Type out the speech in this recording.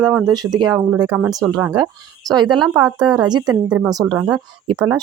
தான் வந்து ஸ்ருதிகா அவங்களுடைய கமெண்ட் சொல்கிறாங்க. ஸோ இதெல்லாம் பார்த்த ரஜித் என்ன தெரியுமா சொல்கிறாங்க, இப்போல்லாம்.